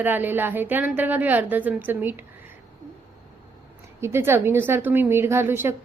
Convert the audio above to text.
आलेला आहे. त्यानंतर घालूया अर्धा चमचा मीठ. इथे चवीनुसार तुम्ही मीठ घालू शकता.